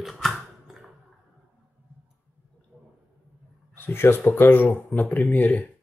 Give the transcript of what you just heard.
Сейчас покажу на примере.